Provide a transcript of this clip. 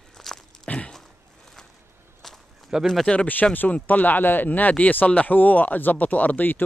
قبل ما تغرب الشمس ونطلع على النادي، صلحوه، زبطوا ارضيته.